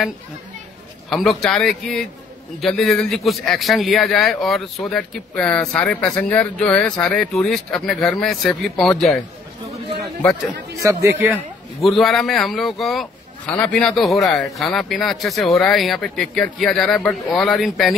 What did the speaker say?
हम लोग चाह रहे हैं कि जल्दी से जल्दी कुछ एक्शन लिया जाए और सो that कि सारे पैसेंजर जो है, सारे टूरिस्ट अपने घर में सेफली पहुंच जाए। बच्चे सब देखिए, गुरुद्वारा में हम लोगों को खाना पीना तो हो रहा है, खाना पीना अच्छे से हो रहा है, यहाँ पे टेक केयर किया जा रहा है, but all are in panic.